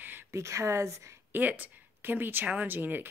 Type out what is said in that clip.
because it can be challenging.